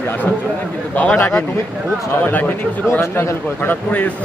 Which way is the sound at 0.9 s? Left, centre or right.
Centre.